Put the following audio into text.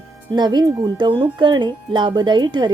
नवीन गुंतवणूक करणे लाभदायी ठरेल.